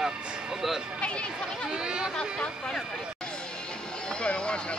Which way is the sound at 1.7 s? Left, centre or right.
Right.